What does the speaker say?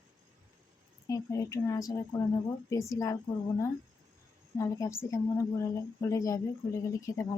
এরপরে একটু নাড়াচাড়া করে নেবো, বেশি লাল করব না, নাহলে ক্যাপসিকামগুলো গলে যাবে, গলে গেলে খেতে ভালো।